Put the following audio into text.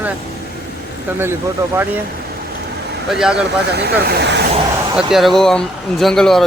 Family photo પાડીએ, પછી આગળ પાછા નીકળશું. અત્યારે બહુ આમ જંગલવાળો.